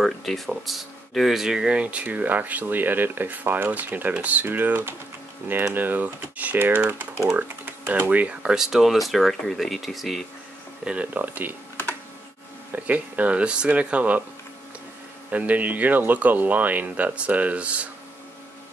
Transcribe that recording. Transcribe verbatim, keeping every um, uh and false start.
Defaults. Do is you're going to actually edit a file, so you can type in sudo nano shairport, and we are still in this directory, the etc init dot d. Okay, and this is going to come up, and then you're going to look a line that says